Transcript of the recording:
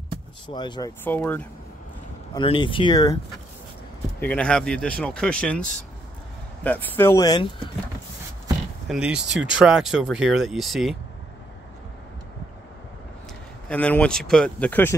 It slides right forward. Underneath here, you're going to have the additional cushions that fill in these two tracks over here that you see. And then once you put the cushions